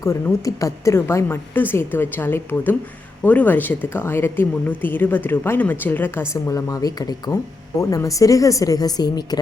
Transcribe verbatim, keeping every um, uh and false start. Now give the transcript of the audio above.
ஒரு நூற்றி பத்து ரூபாய் மட்டும் சேர்த்து வச்சாலே போதும். ஒரு வருஷத்துக்கு ஆயிரத்தி முந்நூற்றி இருபது ரூபாய் நம்ம சில்லற காசு மூலமாகவே கிடைக்கும். நம்ம சிறுக சிறுக சேமிக்கிற.